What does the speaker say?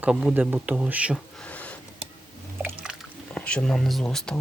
Буде, бо того, що на низу осталось.